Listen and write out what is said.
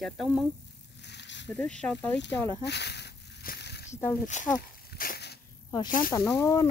Cov taub Hmoob, kuv twb sau tau ib co lawm hab, tsis tau lug thauj. Ho sab tom no.